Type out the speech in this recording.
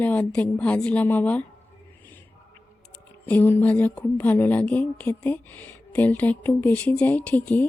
অর্ধেক ভাজলাম আবার। বেগুন ভাজা খুব ভালো লাগে খেতে, তেলটা একটু বেশি যায় ঠিকই।